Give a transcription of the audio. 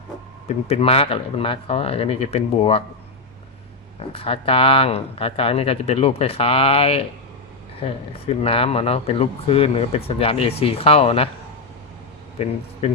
เป็น mark อะไรเป็น mark เขาอันนี้จะเป็นบวก ขากลาง ขากลางนี่ก็จะเป็นรูปคล้ายๆคลื่นน้ำอะเนาะเป็นรูปคลื่นหรือเป็นสัญญาณ AC เข้านะ เป็น